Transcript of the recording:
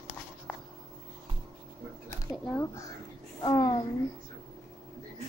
Right now.